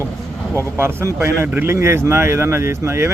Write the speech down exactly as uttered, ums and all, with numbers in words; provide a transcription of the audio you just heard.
ఒక పర్సన్ పైన డ్రిల్లింగ్ చేసినా, ఏదన్నా చేసినా ఏమైనా.